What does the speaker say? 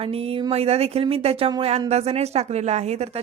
आणि मैदा देखील मी त्याच्यामुळे अंदाजानेच टाकलेला आहे. तर.